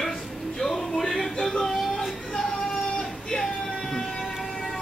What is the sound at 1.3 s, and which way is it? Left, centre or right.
Music, left.